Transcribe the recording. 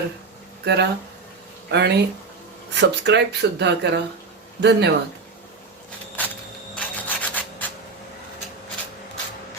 करा आणि सबस्क्राईबसुद्धा करा. धन्यवाद.